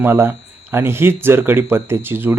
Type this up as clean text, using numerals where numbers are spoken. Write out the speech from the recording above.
मला. आणि हीच जर कढीपत्त्याची जुडी.